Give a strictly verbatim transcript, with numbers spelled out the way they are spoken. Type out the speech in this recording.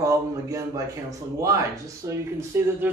Problem again by canceling y, just so you can see that there's